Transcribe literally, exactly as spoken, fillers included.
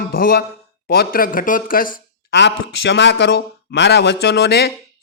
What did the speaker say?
ભવ. પૌત્ર ઘટોત્કચ, આપ ક્ષમા કરો, મારા વચનોને.